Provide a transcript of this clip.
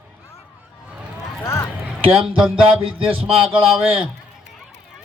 કેમ ધંધા બિઝનેસમાં આગળ આવે.